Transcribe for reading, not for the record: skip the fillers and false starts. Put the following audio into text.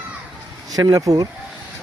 Shimlapur.